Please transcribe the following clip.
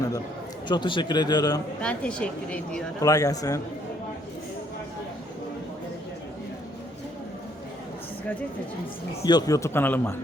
Anladım. Çok teşekkür ediyorum. Ben teşekkür ediyorum. Kolay gelsin. Siz gazeteci misiniz? Yok, YouTube kanalım var.